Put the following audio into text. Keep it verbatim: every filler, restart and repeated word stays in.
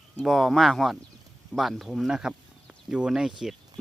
บ่มาฮอด บ้านผมนะครับ อยู่ในเขต